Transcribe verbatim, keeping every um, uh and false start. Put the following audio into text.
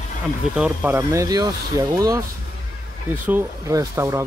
Amplificador para medios y agudos y su restaurador.